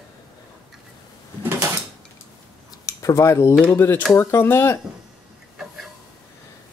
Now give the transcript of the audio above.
Provide a little bit of torque on that.